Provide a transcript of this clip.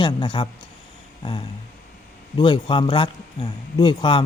องนะครับ ด้วยความรัก ด้วยความ